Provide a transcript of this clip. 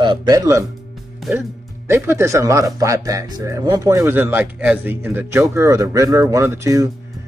Bedlam. They put this in a lot of 5-packs. At one point it was in like in the Joker or the Riddler, one of the two.